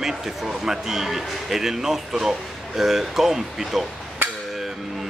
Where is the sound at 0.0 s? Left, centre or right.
Centre.